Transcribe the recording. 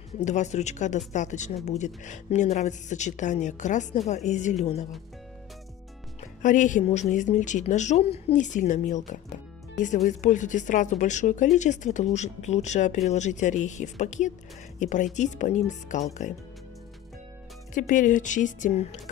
Два стручка достаточно будет. Мне нравится сочетание красного и зеленого. Орехи можно измельчить ножом, не сильно мелко. Если вы используете сразу большое количество, то лучше переложить орехи в пакет и пройтись по ним скалкой. Теперь очистим.